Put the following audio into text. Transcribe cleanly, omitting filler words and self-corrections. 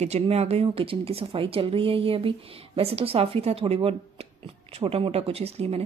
Kitchen में आ गई हूँ। किचन की सफाई चल रही है ये अभी, वैसे तो साफ़ ही था, थोड़ी बहुत छोटा मोटा कुछ, इसलिए मैंने।